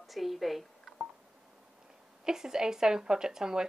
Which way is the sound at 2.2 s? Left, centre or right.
Centre.